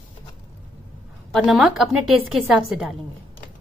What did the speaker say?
और नमक अपने टेस्ट के हिसाब से डालेंगे।